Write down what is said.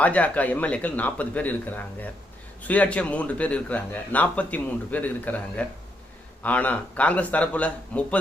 பாஜக எம்எல்ஏக்கள் 40 பேர் இருக்கிறாங்க, சுயேட்சை 3 பேர் இருக்கிறாங்க, 43 பேர் இருக்கிறாங்க. ஆனால் காங்கிரஸ் தரப்புல 30